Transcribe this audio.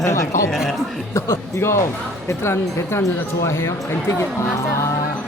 이거 베트남 여자 좋아해요? Em thích. 아.